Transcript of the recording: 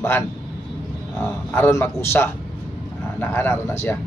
Simbahan. Aron mag-usa. Naana ra na siya.